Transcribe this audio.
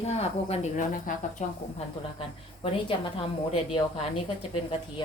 ค่ะพบกันอีกแล้วนะคะ กับช่องขุมพันธุลากัน วันนี้จะมาทำหมูแดดเดียวค่ะอันนี้ก็จะเป็นกระเทียม